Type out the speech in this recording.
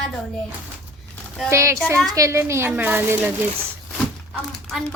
मागवले. ते एक्सचेंज केले नाही, हे मिळाले लगेच.